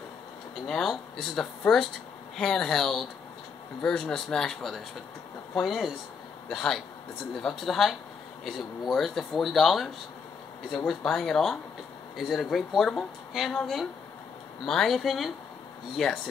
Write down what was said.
And now, this is the first handheld version of Smash Brothers. But the point is, the hype. Does it live up to the hype? Is it worth the $40? Is it worth buying at all? Is it a great portable handheld game? My opinion, yes.